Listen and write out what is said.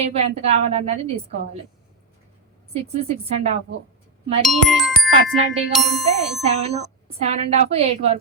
ఎంత కావాలన్నది తీసుకోవాలి. 6, 6.5. మరీ పర్సనాలిటీగా ఉంటే 7, 7.5, 8 వరకు.